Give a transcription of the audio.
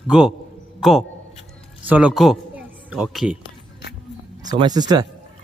Go. Go. Solo go. Yes. Okay. So my sister.